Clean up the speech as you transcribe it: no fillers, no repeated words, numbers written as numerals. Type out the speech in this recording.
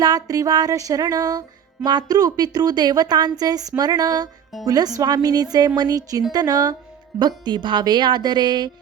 त्रिवार शरण, मातृपितृदेवतांचे स्मरण, कुलस्वामिनीचे मनी चिंतन, भक्तिभावे आदरे.